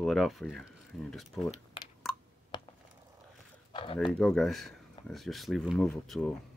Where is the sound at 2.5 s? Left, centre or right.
Centre.